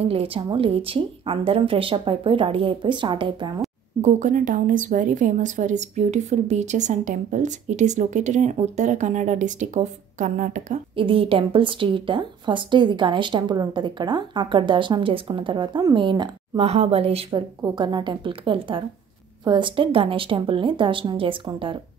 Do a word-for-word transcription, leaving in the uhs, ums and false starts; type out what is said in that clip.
లేచాము. లేచి అందరం fresh up అయిపోయి రెడీ అయిపోయి స్టార్ట్ అయిపోయాము. Gokarna town is very famous for its beautiful beaches and temples. It is located in Uttara Kannada district of Karnataka. ఇది temple street. First ఇది Ganesh temple ఉంటుంది ఇక్కడ. అక్కడ దర్శనం చేసుకున్న తర్వాత మెయిన్ మహాబలేశ్వర్ గోకర్ణ టెంపుల్కి వెళ్తారు. ఫస్ట్ గణేష్ టెంపుల్ని దర్శనం చేసుకుంటారు.